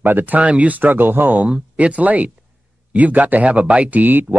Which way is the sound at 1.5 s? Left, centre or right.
Right.